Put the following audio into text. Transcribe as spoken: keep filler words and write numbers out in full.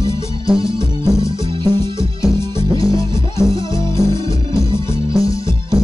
Y con más sabor.